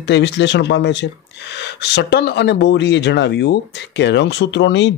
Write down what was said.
વિશ્લેષણ પામે છે. સટન અને બોવરીએ જણાવ્યું કે રંગસૂત્રોની